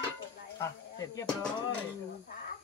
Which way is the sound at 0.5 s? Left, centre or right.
Centre.